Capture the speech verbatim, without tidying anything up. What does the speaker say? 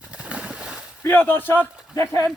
প্রিয় দর্শক, দেখেন।